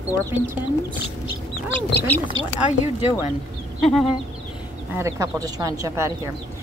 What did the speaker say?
Orpingtons. Oh, goodness, what are you doing? I had a couple just trying to jump out of here.